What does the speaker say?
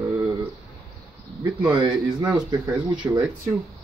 Bitno je iz neuspjeha izvući lekciju.